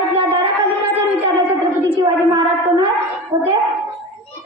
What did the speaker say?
दाराखाली जर विचारलं, छत्रपती शिवाजी महाराज कोण होते?